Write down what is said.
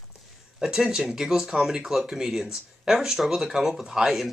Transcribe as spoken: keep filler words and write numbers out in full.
Attention, Giggles Comedy Club comedians. Ever struggle to come up with high